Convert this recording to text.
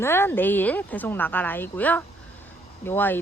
내일 배송 나갈 아이고요. 요 아이.